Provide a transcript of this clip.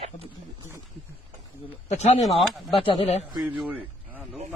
တခြားနေမှာ ဘာကျန်သေးလဲ။ ခွေးမျိုးတွေ။